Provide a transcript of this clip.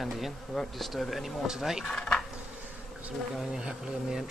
Candy in. We won't disturb it anymore today because we're going in happily in the entrance.